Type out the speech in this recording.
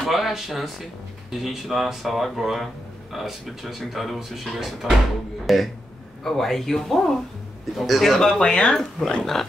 Qual é a chance de a gente ir lá na sala agora, assim que ele estiver sentado, você chegar e sentar no colo dele? É. Uai, eu vou. Você não vai apanhar? Vai nada.